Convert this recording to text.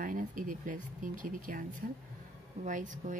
Minus ఇది plus, దీనికి ఇది cancel, y square.